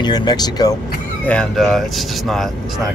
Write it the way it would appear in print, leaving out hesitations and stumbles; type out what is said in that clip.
You're in Mexico, and it's not.